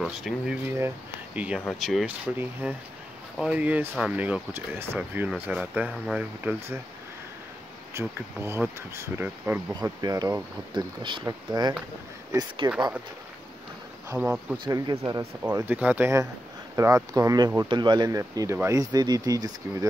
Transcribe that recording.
Roasting हुई हुई है, यहाँ चेयर्स पड़ी हैं और ये सामने का कुछ ऐसा व्यू नज़र आता है हमारे होटल से, जो कि बहुत खूबसूरत और बहुत प्यारा और बहुत दिलकश लगता है। इसके बाद हम आपको चल के ज़रा सा और दिखाते हैं। रात को हमें होटल वाले ने अपनी डिवाइस दे दी थी, जिसकी वजह।